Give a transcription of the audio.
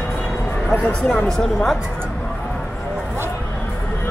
50 عم سامي معاك.